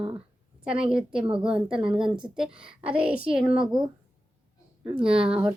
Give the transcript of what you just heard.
ಚೆನ್ನಾಗಿರುತ್ತೆ ಮಗು ಅಂತ ನನಗನ್ಸುತ್ತೆ. ಆದರೆ ಯಶಿ ಹೆಣ್ಮಗು.